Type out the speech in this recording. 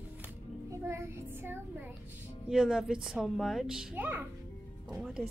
I love it so much. You love it so much? Yeah. What is